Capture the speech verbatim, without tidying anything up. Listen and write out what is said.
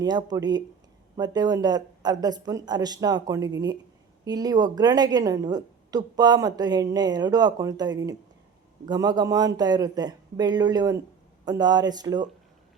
ಧನಿಯಾ ಪುಡಿ ಮತ್ತು ಒಂದು ಅರ್ಧ ಸ್ಪೂನ್ ಅರಿಶಿನ ಹಾಕ್ಕೊಂಡಿದ್ದೀನಿ. ಇಲ್ಲಿ ಒಗ್ಗರಣೆಗೆ ನಾನು ತುಪ್ಪ ಮತ್ತು ಎಣ್ಣೆ ಎರಡೂ ಹಾಕ್ಕೊಳ್ತಾ ಇದ್ದೀನಿ. ಘಮ ಘಮ ಅಂತ ಇರುತ್ತೆ. ಬೆಳ್ಳುಳ್ಳಿ ಒಂದು ಒಂದು ಆರು ಎಸಳು.